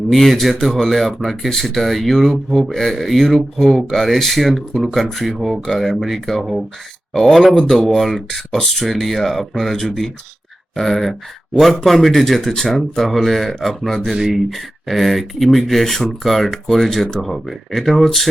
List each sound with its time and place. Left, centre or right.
0.1 s speech: centre
7.1 s speech: centre
7.9 s speech: centre